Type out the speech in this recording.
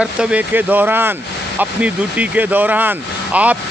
कर्तव्य के दौरान, अपनी ड्यूटी के दौरान आप।